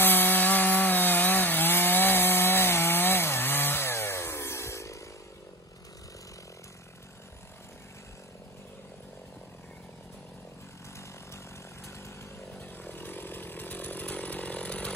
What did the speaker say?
(no speech)